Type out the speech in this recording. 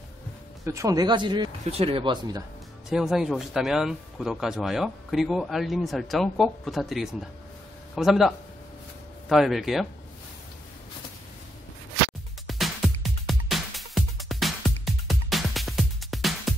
총 4가지를 교체를 해보았습니다. 제 영상이 좋으셨다면 구독과 좋아요, 그리고 알림 설정 꼭 부탁드리겠습니다. 감사합니다. 다음에 뵐게요.